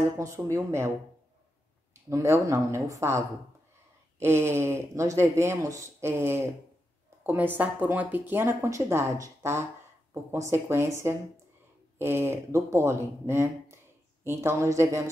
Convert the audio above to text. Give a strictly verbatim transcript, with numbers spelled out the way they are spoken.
A consumir o mel. No mel não, né? O favo. É, nós devemos é, começar por uma pequena quantidade, tá? Por consequência é, do pólen, né? Então, nós devemos